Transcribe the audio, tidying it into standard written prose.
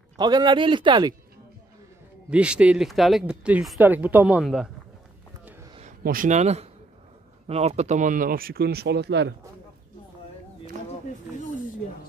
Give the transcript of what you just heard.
Qolganlari 50 talik. 5 ta 50 talik, bitta 100 talik bu tomonda. Mashinani mana orqa tomondan общий ko'rinish holatlari.